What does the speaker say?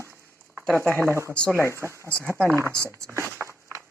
तर आता ह्याला हो का सोलायचं, असं हाताने घासायचं.